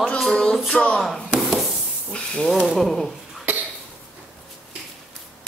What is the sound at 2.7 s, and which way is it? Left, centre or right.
Speech, centre.